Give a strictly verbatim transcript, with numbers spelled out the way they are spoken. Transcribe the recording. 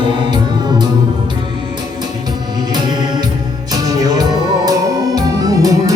지며.